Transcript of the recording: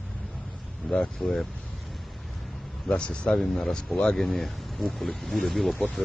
Dakle, da se stavim na raspolaganje ukoliko bude bilo potrebe.